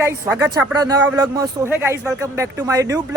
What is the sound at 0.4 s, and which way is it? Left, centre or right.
Speech, centre.